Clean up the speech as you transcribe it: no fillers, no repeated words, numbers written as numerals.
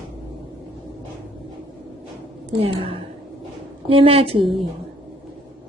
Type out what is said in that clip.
เนี่ยค่ะ นี่แม่ถืออยู่